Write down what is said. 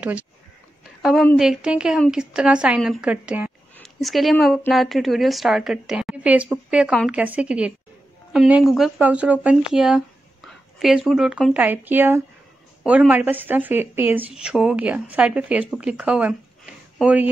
हो जाए। अब हम देखते हैं कि हम किस तरह साइन अप करते हैं। इसके लिए हम अब अपना ट्यूटोरियल स्टार्ट करते हैं। फेसबुक पे अकाउंट कैसे क्रिएट। हमने Google browser open किया, facebook.com type किया और हमारे पास इस तरह पेज शो हो गया। साइड पे फेसबुक लिखा हुआ है और ये।